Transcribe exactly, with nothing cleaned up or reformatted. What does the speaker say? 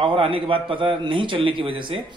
और आने के बाद पता नहीं चलने की वजह से।